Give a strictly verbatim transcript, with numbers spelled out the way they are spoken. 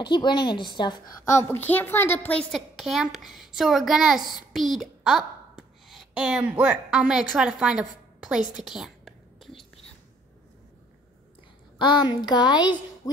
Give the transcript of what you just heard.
I keep running into stuff. Um, we can't find a place to camp, so we're gonna speed up, and we're I'm gonna try to find a place to camp. Can we speed up? Um, guys, we.